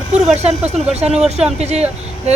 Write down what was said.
भरपूर वर्षांपासून, वर्षानुवर्ष आमचे जे